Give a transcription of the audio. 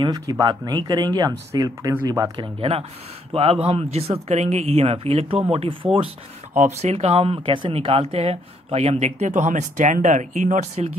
की बात नहीं करेंगे, हम सेल पोटेंशियल की बात करेंगे, है ना। तो अब हम डिस्कस करेंगे EMF, electromotive force of cell का हम कैसे निकालते हैं। तो आइए हम देखते हैं। तो हम standard E not cell की।